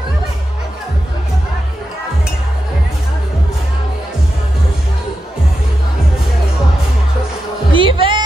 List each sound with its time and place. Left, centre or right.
7.7 s music: centre